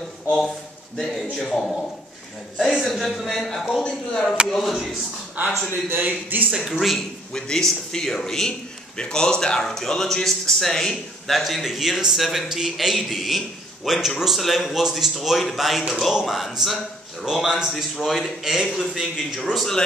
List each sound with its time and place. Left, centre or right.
0.9 s a man's voice: centre
2.6 s a man's voice: centre
5.7 s a man's voice: right
7.3 s a man's voice: centre
17.5 s a man's voice: centre
18.0 s a man's voice: centre
18.4 s a man's voice: centre